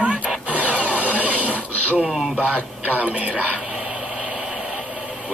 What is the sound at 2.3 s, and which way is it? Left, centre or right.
Speech, right.